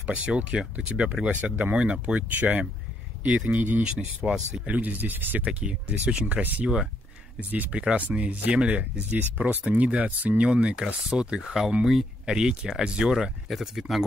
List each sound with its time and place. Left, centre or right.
0.1 s speech: right
2.2 s speech: right
4.2 s speech: centre
4.6 s speech: right
5.4 s speech: right
11.8 s speech: centre